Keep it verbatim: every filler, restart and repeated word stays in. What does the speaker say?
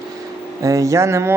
Е, Я не можу.